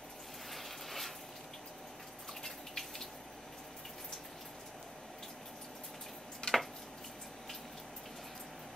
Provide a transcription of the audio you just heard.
(no speech)